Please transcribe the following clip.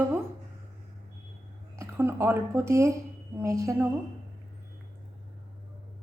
দেবো। এখন অল্প দিয়ে মেখে নেব।